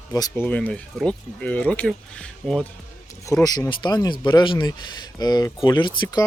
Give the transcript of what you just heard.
2,5 років. От. В хорошому стані, збережений, колір цікавий.